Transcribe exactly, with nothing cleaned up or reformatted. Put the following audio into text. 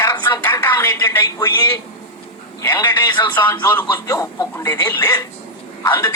Corruption contaminated అయిపోయి వెంకటేశ్వర స్వామి జోలికి వస్తే ఒప్పుకుండేదే లేదు. అందుకే.